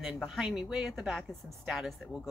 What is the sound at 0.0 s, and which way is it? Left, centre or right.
Speech, centre.